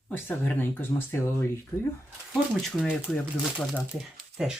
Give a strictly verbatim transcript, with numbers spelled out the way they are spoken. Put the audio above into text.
Ось так гарненько змастила олійкою. Формочку, на яку я буду викладати, теж.